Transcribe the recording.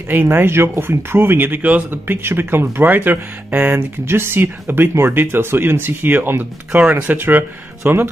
A nice job of improving it because the picture becomes brighter and you can just see a bit more detail. So even see here on the car and etc. So I'm not